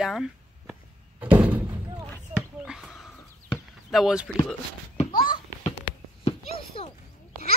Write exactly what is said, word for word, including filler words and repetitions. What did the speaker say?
Down. That was pretty close. You so.